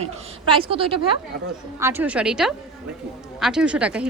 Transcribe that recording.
Price কত এটা ভাইয়া? 1800। আর এটা 1800 টাকা।